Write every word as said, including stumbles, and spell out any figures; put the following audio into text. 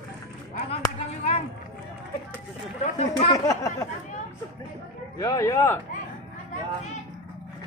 Kang, Kang, Kang, Kang. Ya, ya.